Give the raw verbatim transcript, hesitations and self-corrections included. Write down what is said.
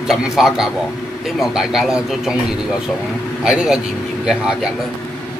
浸花甲王，希望大家咧都中意呢個餸啦。喺呢個炎炎嘅夏日咧。